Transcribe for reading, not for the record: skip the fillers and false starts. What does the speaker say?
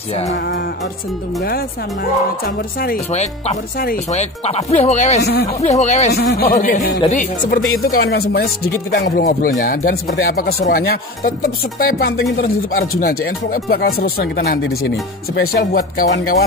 Sama Orsen Tunggal sama campur sari. Sesuai Campur sari. Sesuai kabeh pokoke wis. Kabeh pokoke wis. Oke, jadi seperti itu kawan-kawan semuanya, sedikit kita ngobrol-ngobrolnya dan seperti apa keseruannya, tetap stay pantengin terus YouTube Arjuna CN, pokoknya bakal seru-seruan kita nanti di sini. Spesial buat kawan-kawan.